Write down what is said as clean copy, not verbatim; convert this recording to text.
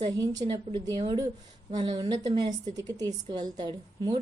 సహించినప్పుడు దేవుడు మన ఉన్నతమైన స్థితికి తీసుకువెళ్తాడు.